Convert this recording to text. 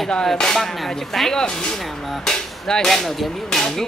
Giờ các bác làm chiếc đáy thôi, em làm là đây quen rồi thì em nghĩ làm giúp.